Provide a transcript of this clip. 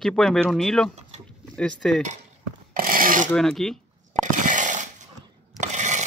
Aquí pueden ver un hilo, este hilo que ven aquí.